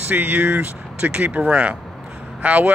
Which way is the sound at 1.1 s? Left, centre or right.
Right.